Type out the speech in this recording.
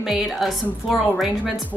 Made some floral arrangements